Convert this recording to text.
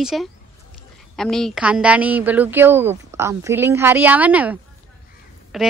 છે એમની ખાનદાની પેલું કેવું આમ ફિલિંગ સારી આવે ને.